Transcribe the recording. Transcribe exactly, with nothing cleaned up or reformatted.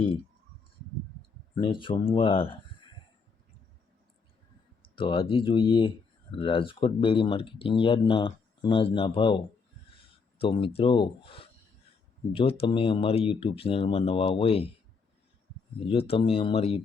ને સોમવાર. તો આજે જોઈએ રાજકોટ બેડી માર્કેટિંગ યાર્ડના અનાજના ભાવ. તો મિત્રો, જો તમે અમારી યુટ્યુબ ચેનલમાં નવા હોય, જો તમે અમારી.